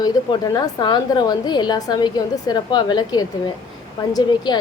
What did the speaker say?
இது போட்டேன்னா சாயந்தரம் வந்து எல்லா சாமிக்கும் வந்து சிறப்பாக விளக்கு ஏற்றுவேன். பஞ்சமிக்கு.